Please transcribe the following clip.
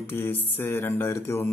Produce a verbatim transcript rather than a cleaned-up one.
P S A രണ്ടായിരത്തി ഒന്ന്.